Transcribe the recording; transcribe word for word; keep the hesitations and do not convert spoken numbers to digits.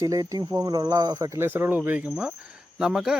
ചിലേറ്റിംഗ് ഫോമിലുള്ള ഫെർട്ടിലൈസറുകൾ ഉപയോഗിക്കുമ്പോൾ നമുക്ക്.